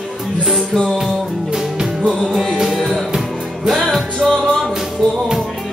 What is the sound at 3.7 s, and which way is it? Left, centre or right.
Music, centre.